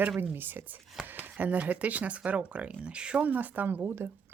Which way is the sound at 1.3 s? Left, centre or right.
Right.